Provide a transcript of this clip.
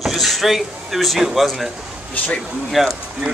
Just straight, it was you, wasn't it? Just straight booty. Yeah.